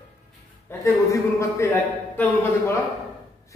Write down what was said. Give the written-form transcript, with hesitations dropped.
একের অধিক অনুপাতকে একটা অনুপাতে করা।